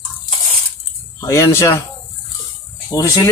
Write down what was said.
Ayan siya. Kung